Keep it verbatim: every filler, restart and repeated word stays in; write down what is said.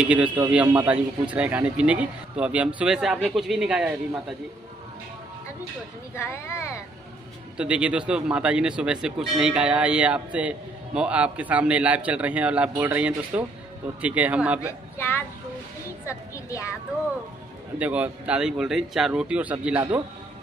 देखिए दोस्तों, अभी हम माता जी को पूछ रहे हैं खाने पीने की। तो अभी हम सुबह से आपने कुछ भी नहीं खाया है अभी माता जी? अभी कुछ नहीं खाया है। तो देखिए दोस्तों, माता जी ने सुबह से कुछ नहीं खाया। ये आपसे आपके सामने लाइव चल रहे हैं और लाइव बोल रही हैं दोस्तों। तो ठीक है, हम अब चार रोटी सब्जी ले दो। देखो दादाजी बोल रहे हैं चार रोटी और सब्जी ला दो।